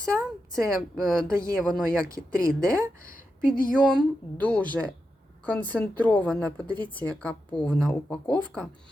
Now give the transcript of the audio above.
Це дає воно як і 3D підйом, дуже концентрована, подивіться, яка повна упаковка.